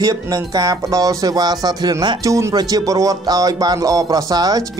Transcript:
ភាពនិងការផ្ដល់សេវាសាធារណៈជូនប្រជាពលរដ្ឋឲ្យបានល្អប្រសើរ។